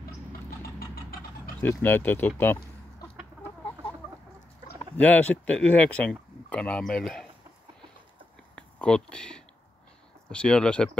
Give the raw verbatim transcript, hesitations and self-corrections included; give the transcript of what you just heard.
Sitten näitä tota, jää sitten yhdeksän kanaa meille kotiin. Ja siellä se.